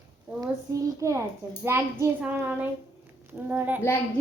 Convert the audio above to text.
ও সিল্কের আছে। Black jeans আমার অনেক ধরে। ব্ল্যাক।